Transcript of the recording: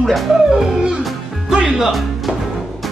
了。对了。